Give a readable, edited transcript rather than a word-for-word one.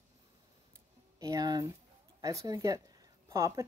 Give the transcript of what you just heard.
And I was going to get Paw Patrol.